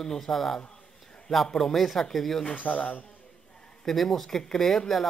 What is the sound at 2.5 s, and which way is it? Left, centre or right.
Speech, left.